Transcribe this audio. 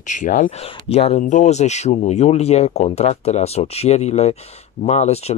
Iar în 21 iulie contractele, asocierile, mai ales cele